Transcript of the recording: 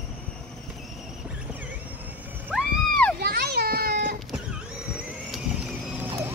Liar.